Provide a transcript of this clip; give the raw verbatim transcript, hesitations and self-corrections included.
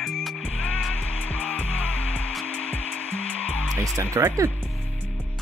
I stand corrected.